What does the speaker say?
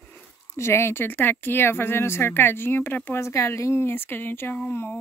Gente, ele tá aqui, ó, fazendo um cercadinho pra pôr as galinhas que a gente arrumou.